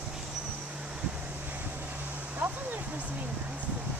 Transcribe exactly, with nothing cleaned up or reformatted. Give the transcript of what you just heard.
Dolphins are supposed to be nice.